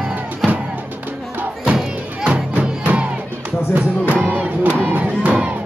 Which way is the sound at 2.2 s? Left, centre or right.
Right.